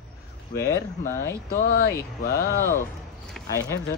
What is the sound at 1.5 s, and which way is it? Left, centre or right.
Speech, left.